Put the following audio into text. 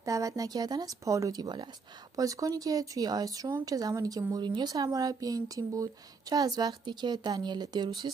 دعوت نکردن از پائولو دیبالا است. بازیکنی که توی آیس روم چه زمانی که مورینیو سرمربی این تیم بود، چه از وقتی که دنیل دروسی.